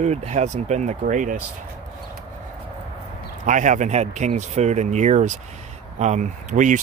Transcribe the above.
Food hasn't been the greatest. I haven't had King's food in years. We used